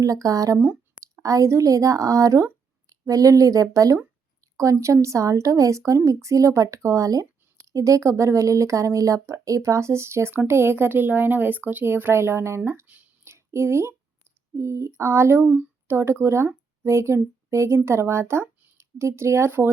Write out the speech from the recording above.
కారము, 5 లేదా 6 వెల్లుల్లి రెబ్బలు, కొంచెం సాల్ట్ వేసుకొని మిక్సీలో పట్టుకోవాలి. ఇదే కొబ్బరి వెల్లుల్లి కారం. ఇలా ఈ ప్రాసెస్ చేసుకుంటే ఏ కర్రీలో అయినా వేసుకోవచ్చు, ఏ ఫ్రైలోనైనా. ఇది ఈ ఆలు తోటకూర వేగిన తర్వాత ఇది 3 are 4.